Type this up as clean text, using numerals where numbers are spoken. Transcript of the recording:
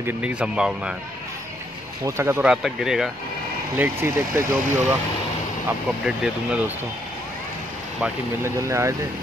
गिरने की संभावना है, हो सका तो रात तक गिरेगा। लेट से ही देखते जो भी होगा आपको अपडेट दे दूंगा दोस्तों। बाकी मिलने जुलने आए थे।